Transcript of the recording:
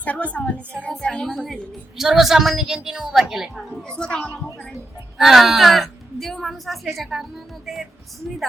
सर्वसामान्य. सर्वसामान्य जनतेने उभा केलाय. स्वतः मनानं उभं राहिले. कारण देव माणूस असल्याच्या कारणानं ते सुविधा.